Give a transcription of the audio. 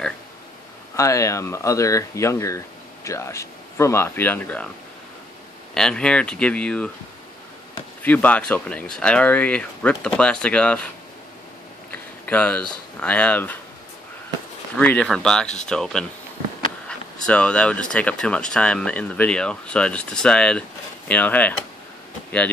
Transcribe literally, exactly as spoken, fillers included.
I am other younger Josh from Offbeat Underground, and I'm here to give you a few box openings. I already ripped the plastic off because I have three different boxes to open, so that would just take up too much time in the video, so I just decided, you know, hey, you gotta do